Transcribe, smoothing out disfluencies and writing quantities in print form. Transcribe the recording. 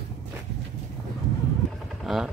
Đó.